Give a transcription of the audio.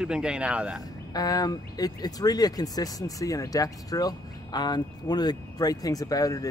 Been getting out of that? It's really a consistency and a depth drill, and one of the great things about it